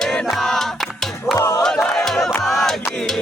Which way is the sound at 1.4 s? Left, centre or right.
Left.